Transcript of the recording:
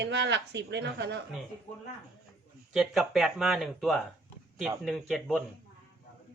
ห็นว่าหลักสิบเลยเนาะค่ะเนาะ นี่7กับ8มาหนึ่งตัว ติด17บน